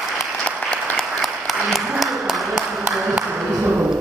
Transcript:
Alessandro Calderón todo esto lo hizo con